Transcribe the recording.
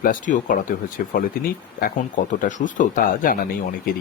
প্লাস্টিও করাতে হয়েছে। ফলে তিনি এখন কতটা সুস্থ তা জানা নেই অনেকেরই।